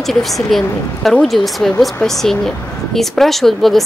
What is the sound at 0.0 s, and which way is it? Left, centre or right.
Speech, centre.